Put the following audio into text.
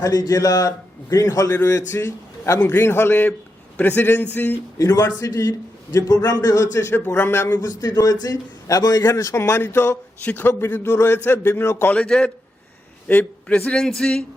নোয়াখালী জেলার গ্রিন হলে রয়েছি এবং গ্রিন হলে প্রেসিডেন্সি ইউনিভার্সিটির যে প্রোগ্রামটি হচ্ছে সে প্রোগ্রামে আমি উপস্থিত রয়েছি এবং এখানে সম্মানিত শিক্ষকবৃন্দ রয়েছে বিভিন্ন কলেজের। এই প্রেসিডেন্সি।